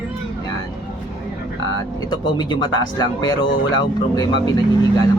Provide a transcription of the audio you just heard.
Yan. At ito po medyo mataas lang pero wala akong problema, pinahihiga lang.